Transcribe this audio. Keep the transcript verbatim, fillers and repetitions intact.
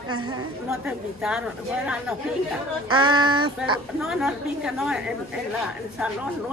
Ajá. No te invitaron, fue en la finca. Ah, Pero, no, en la finca, no, en, en la, en el salón.